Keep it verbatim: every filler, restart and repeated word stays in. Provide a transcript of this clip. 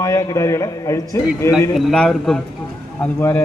കിടാരികളെ അഴിച്ച് വേദിയിൽ എല്ലാവർക്കും അതുപോലെ.